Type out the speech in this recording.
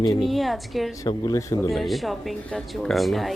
নিয়ে আজকের সবগুলোই সুন্দর লাগে। শপিংটা চলছে।